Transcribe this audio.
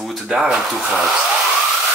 Hoe het er daaraan toe gaat.